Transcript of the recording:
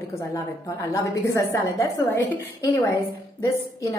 Because I love it, not I love it because I sell it. That's the way. Anyways, this,